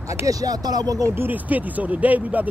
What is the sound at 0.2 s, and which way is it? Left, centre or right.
Speech, right.